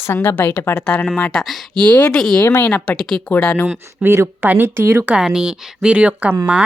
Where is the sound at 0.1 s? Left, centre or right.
Left.